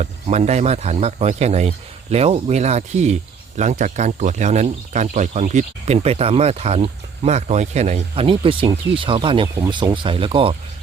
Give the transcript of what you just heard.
มันได้มาตรฐานมากน้อยแค่ไหน แล้วเวลาที่หลังจากการตรวจแล้วนั้น การปล่อยควันพิษเป็นไปตามมาตรฐานมากน้อยแค่ไหน อันนี้เป็นสิ่งที่ชาวบ้านอย่างผมสงสัยแล้วก็